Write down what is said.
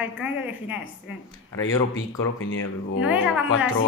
Balconi delle finestre. Allora, io ero piccolo, quindi avevo Noi eravamo 4